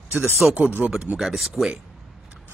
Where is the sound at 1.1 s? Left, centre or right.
Centre.